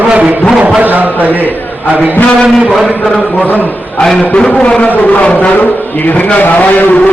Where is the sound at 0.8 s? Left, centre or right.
Right.